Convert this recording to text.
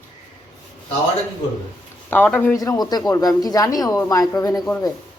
তাওয়াটা কি করবে? তাওয়াটা ভেবেছিলাম ওতে করবে, আমি কি জানি ও মাইক্রোওভেনে করবে।